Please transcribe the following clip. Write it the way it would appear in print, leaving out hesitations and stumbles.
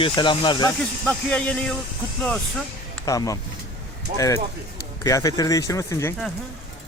Selamlar de. Bakü'ye yeni yıl kutlu olsun. Tamam. Evet. Kıyafetleri değiştirmişsin Cenk.